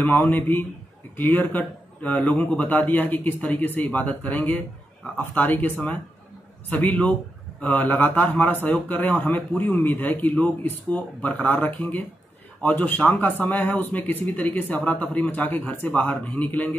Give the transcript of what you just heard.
उलेमाओं ने भी clear cut लोगों को बता दिया है कि किस तरीके से इबादत करेंगे अफ्तारी के समय। सभी लोग लगातार हमारा सहयोग कर रहे हैं और हमें पूरी उम्मीद है कि लोग इसको बरकरार रखेंगे और जो शाम का समय है उसमें किसी भी तरीके से अफरा तफरी मचा के घर से बाहर नहीं निकलेंगे।